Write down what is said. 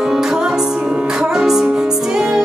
Curse you, curse you, still.